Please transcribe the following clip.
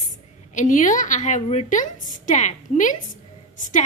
And here I have written stat, means